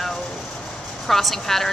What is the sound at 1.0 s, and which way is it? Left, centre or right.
Speech, centre.